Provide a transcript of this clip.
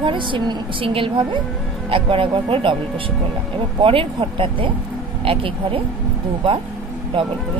ঘরে সিঙ্গেলভাবে একবার একবার করে ডবল ক্রোশে করলাম। এবার পরের ঘরটাতে একই ঘরে দুবার ডবল ক্রোশে।